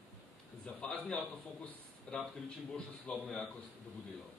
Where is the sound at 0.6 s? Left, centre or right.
Left.